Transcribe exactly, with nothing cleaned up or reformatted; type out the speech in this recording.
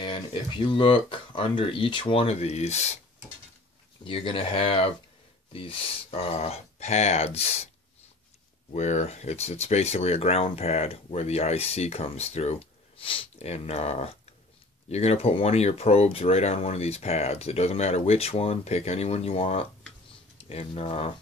And if you look under each one of these, you're gonna have these uh, pads where it's it's basically a ground pad where the I C comes through, and uh, you're gonna put one of your probes right on one of these pads. It doesn't matter which one, pick any one you want, and uh,